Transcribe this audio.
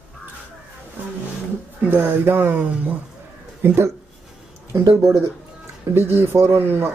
இந்த இதான் Intel board. இது DG41.